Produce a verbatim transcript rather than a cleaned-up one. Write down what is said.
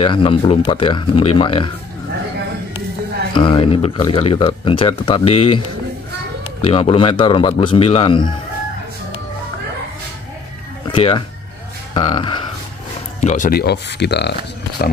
Ya, enam puluh empat ya, enam puluh lima ya. Nah, ini berkali-kali kita pencet tetap di lima puluh meter, empat puluh sembilan. Oke ya. Nah, nggak usah di off, kita tambah.